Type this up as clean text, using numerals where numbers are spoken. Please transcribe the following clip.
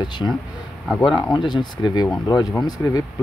Setinha. Agora, onde a gente escreveu Android, vamos escrever.